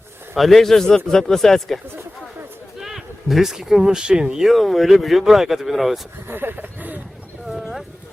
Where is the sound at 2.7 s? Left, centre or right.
Centre.